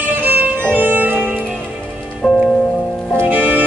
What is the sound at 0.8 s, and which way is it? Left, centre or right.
Music, right.